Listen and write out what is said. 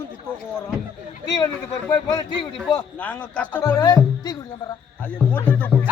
தூக்கம் வரும். டீ வந்து பாரு, போய் போய் டீ குடி போ. நாங்க கஷ்டப்பட்டு டீ குடி பாரு. அது மூத்தத்தை.